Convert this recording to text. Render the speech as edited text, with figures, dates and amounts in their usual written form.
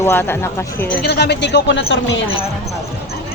Diwata na cashier. Yung ginagamit ni coconut turmeric.